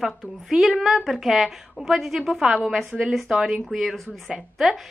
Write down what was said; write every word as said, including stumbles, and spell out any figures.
Fatto un film perché un po' di tempo fa avevo messo delle storie in cui ero sul set.